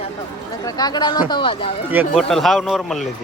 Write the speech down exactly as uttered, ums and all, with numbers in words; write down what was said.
નકર કાગડાનો તો અવાજ આવે. એક બોટલ હાવ નોર્મલ લીધી.